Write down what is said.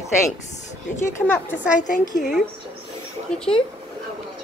Thanks. Did you come up to say thank you? Did you?